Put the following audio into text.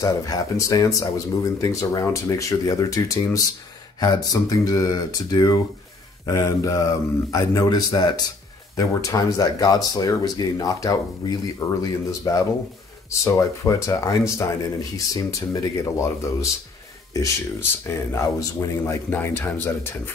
Out of happenstance, I was moving things around to make sure the other two teams had something to do. And I noticed that there were times that Godslayer was getting knocked out really early in this battle. So I put Einstein in, and he seemed to mitigate a lot of those issues. And I was winning like 9 times out of 10.